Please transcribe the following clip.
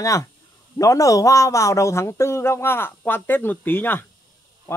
Nha. Nó nở hoa vào đầu tháng 4 các bác ạ, qua Tết một tí nha. Qua.